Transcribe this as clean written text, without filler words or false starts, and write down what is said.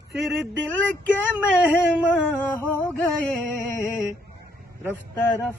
फिर दिल के मेहमान हो गए, रफ्ता।